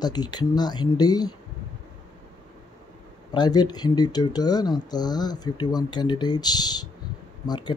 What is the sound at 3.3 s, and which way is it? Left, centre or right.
Speech, centre.